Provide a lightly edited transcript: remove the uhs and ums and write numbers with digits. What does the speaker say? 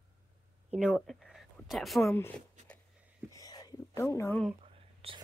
You know what's that from? You don't know. It's